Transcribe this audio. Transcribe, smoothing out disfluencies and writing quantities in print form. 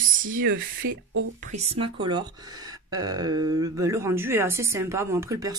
Aussi fait au Prismacolor. Le rendu est assez sympa. Bon, après le perso